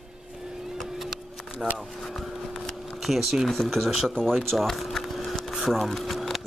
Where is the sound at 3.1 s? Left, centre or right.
Centre.